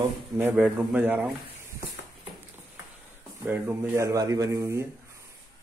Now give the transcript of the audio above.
मैं बेडरूम में जा रहा हूँ। बेडरूम में ये अलमारी बनी हुई है।